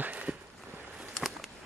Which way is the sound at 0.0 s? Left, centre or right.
Right.